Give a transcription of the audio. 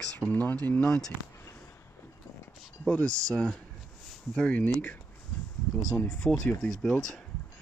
From 1990. The boat is very unique. There was only 40 of these built.